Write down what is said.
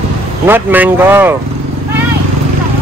Not mango.